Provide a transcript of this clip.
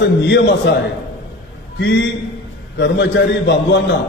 नियम असा आहे की कर्मचारी बांधवांना.